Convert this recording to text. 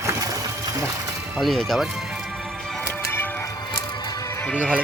বাহ, ভালোই হয়েছে। আবার এদিকে ভালো।